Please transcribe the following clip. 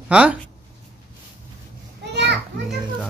हाँ।